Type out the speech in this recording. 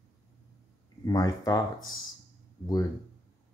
My thoughts would